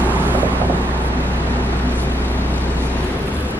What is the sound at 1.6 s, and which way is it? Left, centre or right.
Vehicle, left.